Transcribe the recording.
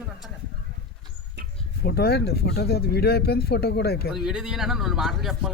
Photo అండి, photo video అయిపోయింది, photo కూడా అయిపోయింది. వీడియో తీయనా? రెండు మాటలు చెప్పాలి.